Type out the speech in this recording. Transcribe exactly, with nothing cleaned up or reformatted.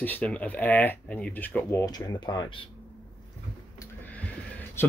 System of air, and you've just got water in the pipes. So